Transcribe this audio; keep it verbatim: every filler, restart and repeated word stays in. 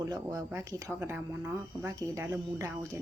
လဝဘာကီထောကဒါမနော်ကဘာကီဒါလမူဒါအို။